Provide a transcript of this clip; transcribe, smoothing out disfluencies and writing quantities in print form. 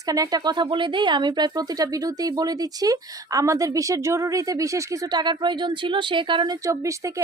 এখানে একটা কথা বলে দিই, আমি প্রায় প্রতিটা ভিডিওতেই বলে দিচ্ছি, আমাদের বিশেষ জরুরিতে বিশেষ কিছু টাকার প্রয়োজন ছিল, সে কারণে 24 থেকে